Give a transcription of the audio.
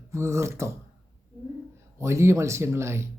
വീർത്ത് വലിയ മത്സ്യങ്ങളായി.